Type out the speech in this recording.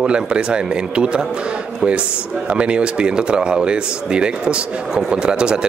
La empresa en Tuta, pues han venido despidiendo trabajadores directos con contratos a